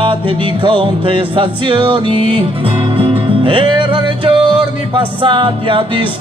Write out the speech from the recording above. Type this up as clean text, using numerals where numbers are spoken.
Di contestazioni, erano i giorni passati a discutere.